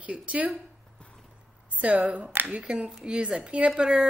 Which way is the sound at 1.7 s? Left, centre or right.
Right.